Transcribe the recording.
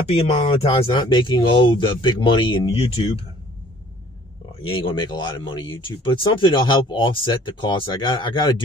Being monetized, not making, oh, the big money in YouTube. Well, you ain't gonna make a lot of money YouTube, but something to help offset the cost. I got to do.